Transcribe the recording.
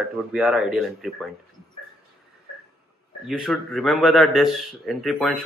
That would be our ideal entry point. You should remember that this entry point